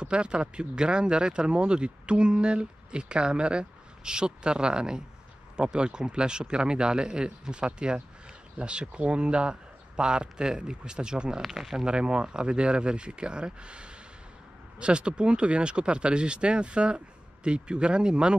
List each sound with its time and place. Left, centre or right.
0.0 s speech: right
11.5 s speech: centre
11.8 s speech: right